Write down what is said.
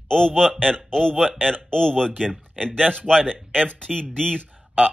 Over and over and over again. And that's why the FTDs are